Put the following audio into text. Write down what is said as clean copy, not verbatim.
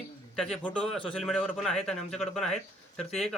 त्याचे photo social मीडियावर पण आहेत आणि आमच्याकडे पण आहेत. तर ते एक.